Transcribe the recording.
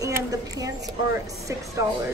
And the pants are $6.